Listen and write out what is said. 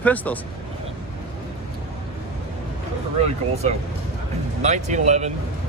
Pistols. Those are really cool. So 1911.